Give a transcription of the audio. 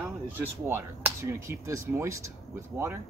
It's just water. So you're going to keep this moist with water.